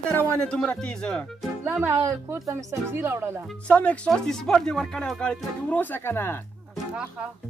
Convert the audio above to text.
ته روان یې دومره تیز؟ تلمه کور ته مې سبزي راوړله. سم اکساس دې سپورټ دې ورکړی و ګاډي ته، لږ ورو شه که نه. ښه ښه.